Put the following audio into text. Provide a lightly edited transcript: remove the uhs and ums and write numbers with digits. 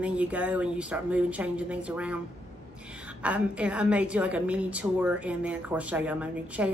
Then you go and you start moving, changing things around. And I may do like a mini tour and then of course show you my new chair.